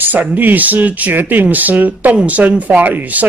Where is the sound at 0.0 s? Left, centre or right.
Right.